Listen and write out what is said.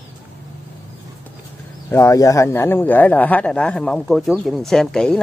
Rồi giờ hình ảnh em gửi là hết rồi đó, mong cô chú chị mình xem kỹ.